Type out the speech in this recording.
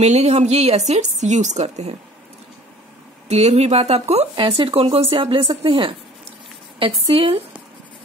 Mainly हम ये acids use करते हैं। क्लियर हुई बात आपको? एसिड कौन कौन से आप ले सकते हैं? HCl,